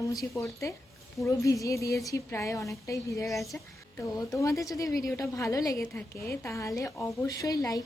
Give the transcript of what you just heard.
মুছি করতে পুরো ভিজিয়ে দিয়েছি, প্রায় অনেকটাই ভিজে গেছে। তো তোমাদের যদি ভিডিওটা ভালো লেগে থাকে তাহলে অবশ্যই লাইক।